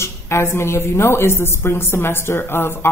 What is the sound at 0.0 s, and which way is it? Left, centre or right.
Speech, left.